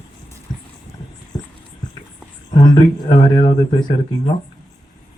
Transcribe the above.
நன்றி. வேறு யாராவது பேச இருக்கீங்களா?